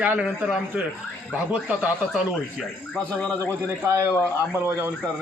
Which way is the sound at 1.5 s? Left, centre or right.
Centre.